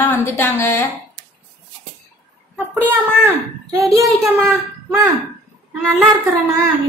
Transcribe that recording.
வந்துட்டாங்க. அப்படியாம்மா, ரெடி ஆயிட்டேம்மா. அம்மா நான் நல்லா இருக்கிறேனா?